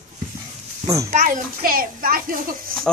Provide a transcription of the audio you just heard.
Bye, bye.